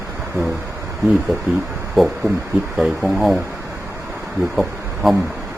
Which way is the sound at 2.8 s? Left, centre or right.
Centre.